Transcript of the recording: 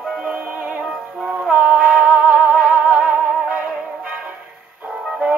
Seems to rise.